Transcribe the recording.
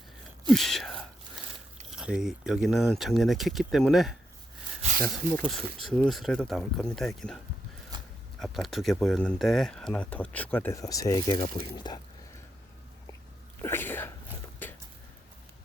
으쌰. 여기는 작년에 캤기 때문에 그냥 손으로 슬슬 해도 나올 겁니다. 여기는 아까 두 개 보였는데 하나 더 추가돼서 세 개가 보입니다. 여기가 이렇게.